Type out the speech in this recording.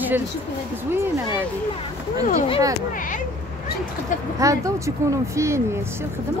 شوفي هذه زوينة، هذه عندي بحالها. هادو تيكونوا مفينين شتي الخدمة.